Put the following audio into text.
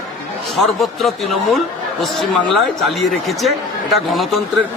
সর্বত্র তৃণমূল পশ্চিমবাংলায় চালিয়ে রেখেছে। এটা গণতন্ত্রের।